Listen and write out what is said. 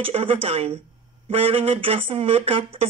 Over time. Wearing a dress and makeup is